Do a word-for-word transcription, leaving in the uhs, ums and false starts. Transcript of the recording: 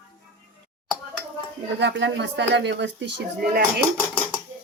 हे बघा, आपला मसाला व्यवस्थित शिजलेला आहे.